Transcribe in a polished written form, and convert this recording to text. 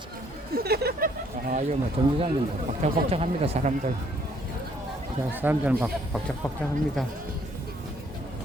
아, 이거 뭐 정류장이 뭐 박작박작합니다, 사람들. 자, 사람들 막 박작박작합니다.